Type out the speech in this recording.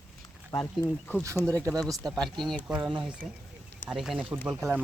Parking খুব সুন্দর একটা ব্যবস্থা পার্কিং এ করানো হয়েছে। আর এখানে ফুটবল খেলার।